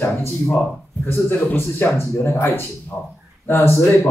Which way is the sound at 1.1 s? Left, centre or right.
Left.